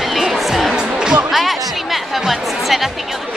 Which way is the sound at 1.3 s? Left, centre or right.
Centre.